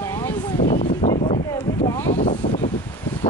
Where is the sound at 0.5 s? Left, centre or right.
Left.